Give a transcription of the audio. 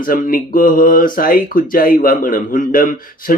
નિગ્ગોહ Sai ખુજ્જાઈ વામણમ હુંડમ.